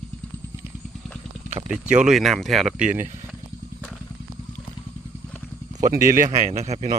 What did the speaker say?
ครับได้เจียวลุยน้ำแท้ละปีนี้ ฝนดีเลี้ยให้นะครับพี่น้อง